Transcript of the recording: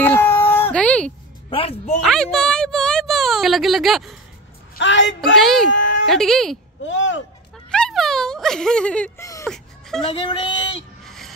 गई। आई बो, आई बो, आई बो। लग लगा। गई, कट गई। आई बो। लगे बड़ी।